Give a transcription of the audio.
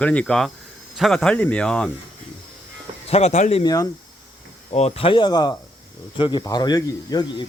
그러니까 차가 달리면 타이어가 저기 바로 여기.